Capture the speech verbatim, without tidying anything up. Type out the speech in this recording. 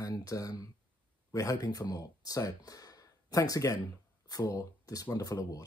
And um, we're hoping for more. So thanks again for this wonderful award.